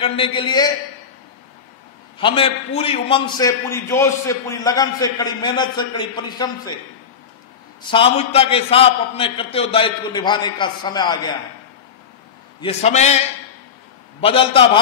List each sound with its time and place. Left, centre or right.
0.0 s a man's voice: centre
2.1 s a man's voice: centre
7.8 s a man's voice: centre
12.5 s a man's voice: centre
14.2 s a man's voice: centre